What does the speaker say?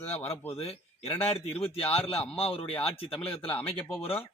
வரப்போகுது. 2026 அம்மா அவருடைய ஆட்சி தமிழகத்துல அமைக்க போகிறோம்.